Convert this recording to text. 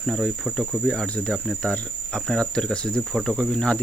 আপনার ওই ফটোকপি, আর যদি আপনি আপনার আত্মীয়ের কাছে যদি ফটোকপি না।